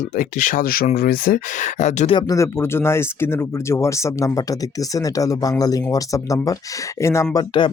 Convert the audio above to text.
একটি সাজেশন রয়েছে। যদি আপনাদের প্রয়োজন হয়, স্ক্রিনের উপর যে হোয়াটসঅ্যাপ নাম্বারটা দেখতেছেন, এটা হলো বাংলা link WhatsApp number. এই নাম্বারটা।